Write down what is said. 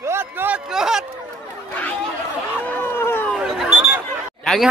Good, good, good. Trận.